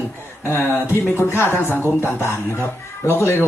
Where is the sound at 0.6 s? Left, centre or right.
Left.